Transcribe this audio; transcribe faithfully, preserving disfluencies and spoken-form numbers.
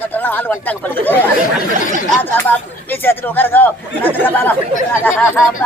ஆள் வந்துட்டாங்க பழுக்குது. பாபா, பேசி எடுத்துட்டு உட்காருங்க. பாபா.